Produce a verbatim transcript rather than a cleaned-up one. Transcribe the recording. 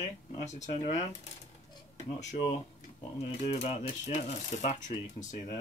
Nicely turned around. I'm not sure what I'm going to do about this yet. That's the battery you can see there.